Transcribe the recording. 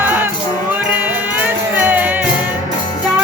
گر تے۔